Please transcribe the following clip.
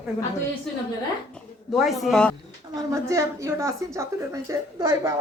দোয়াইছি। আমার মাঝে ইয়েটা আছেন চাতুরের মাঝে দোয়াই।